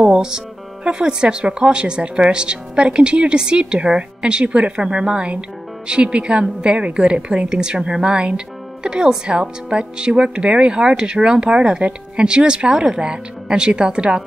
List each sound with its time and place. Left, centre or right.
0.0 s speech: centre